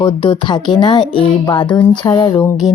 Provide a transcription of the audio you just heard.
থাকে না। এই বাঁধন ছাড়া রঙিন।